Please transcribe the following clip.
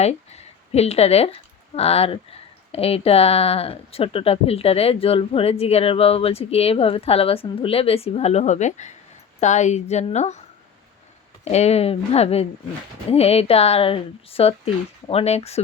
ফিল্টারের। আর এইটা ছোট্টটা ফিল্টারে জল ভরে জিগারের বাবা বলছে কি এভাবে থালা বাসন ধুলে বেশি ভালো হবে, তাই জন্য এভাবে এটা সত্যি অনেক।